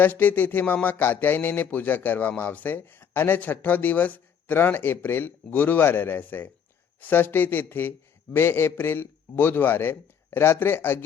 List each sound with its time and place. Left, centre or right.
0.0 s speech: left